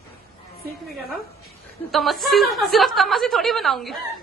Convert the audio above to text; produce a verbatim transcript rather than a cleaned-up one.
सीख भी गया ना। तमसी, सिर्फ तमसी थोड़ी बनाऊंगी।